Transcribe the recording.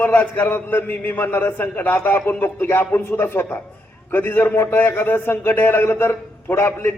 राजकारणातलं मी मी म्हणणारं संकट आता आपण बघतो की आपण सुद्धा स्वतः कधी जर मोठं एखादं संकट यायला लागलं तर थोडं आपले.